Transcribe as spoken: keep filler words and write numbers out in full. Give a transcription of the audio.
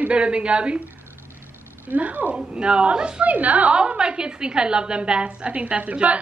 Better than Gabby? No. No. Honestly, no. All of my kids think I love them best. I think that's a joke.